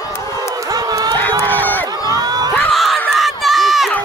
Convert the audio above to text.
Come on, Radnor!